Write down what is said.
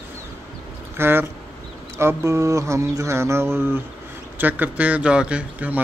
खैर अब हम जो है ना वो चेक करते हैं जाके कि हमारा।